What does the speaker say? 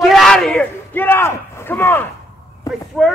Get out of here! Get out! Come on! I swear.